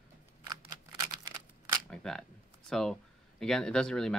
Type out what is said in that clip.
Like that. So again, it doesn't really matter.